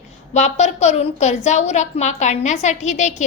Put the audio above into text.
वापर करून कर्जाऊ रकमा काढण्यासाठी देखील.